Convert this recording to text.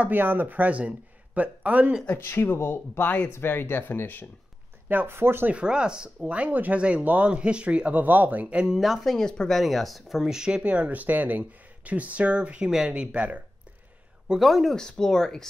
Beyond the present, but unachievable by its very definition. Now, fortunately for us, language has a long history of evolving, and nothing is preventing us from reshaping our understanding to serve humanity better. We're going to explore